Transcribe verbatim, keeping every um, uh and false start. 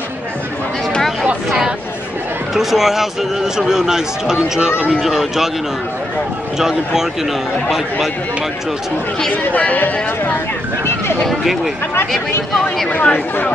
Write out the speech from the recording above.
There's a walk path. Close to our house, there's a real nice jogging trail. I mean, uh, jogging, uh, jogging park and a bike, bike, bike trail too. Keesler Park? Uh, Gateway. Gateway. Gateway.